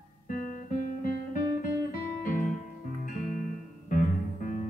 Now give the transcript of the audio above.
(no speech)